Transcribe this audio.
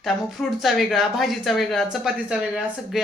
त्यामुळे फ्रूटचा वेगळा, भाजीचा वेगळा, चपातीचा वेगळा, सगळे.